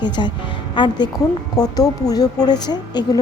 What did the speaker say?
যায়। আর দেখুন কত পুজো পড়েছে, এগুলো।